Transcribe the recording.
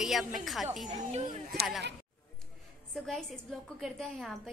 अब मैं खाती हूँ खाना। सो गाइस, इस ब्लॉग को करते हैं यहाँ पर।